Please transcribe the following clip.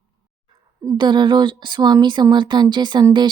दररोज स्वामी समर्थांचे संदेश.